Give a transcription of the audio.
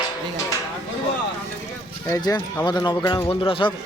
এই যে আমাদের নবগ্রামের বন্ধুরা সব।